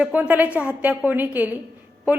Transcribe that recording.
शकुंतलेची हत्या कोणी केली?